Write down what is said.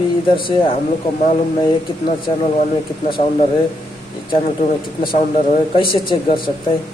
इधर से हम लोग को मालूम नहीं है कितना चैनल 1 में कितना साउंडर है, चैनल 2 में कितना साउंडर है, कैसे चेक कर सकते हैं।